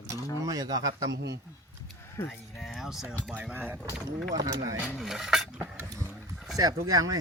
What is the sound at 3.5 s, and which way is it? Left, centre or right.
Speech, right.